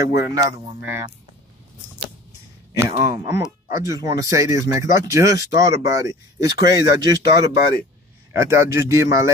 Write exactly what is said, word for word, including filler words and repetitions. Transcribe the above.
With another one, man. And um, I'm a, I just want to say this, man, because I just thought about it. It's crazy. I just thought about it after I just did my last.